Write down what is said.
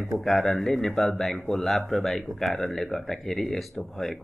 को कारणले, नेपाल ब्याङ्कको लापरवाहीको कारणले गर्दाखेरि यस्तो भएको।